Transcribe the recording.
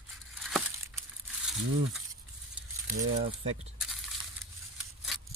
Perfekt.